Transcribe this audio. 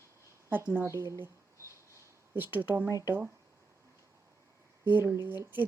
ಮತ್ತು ನೋಡಿ ಇಲ್ಲಿ ಇಷ್ಟು ಟೊಮೆಟೊ, ಈರುಳ್ಳಿ.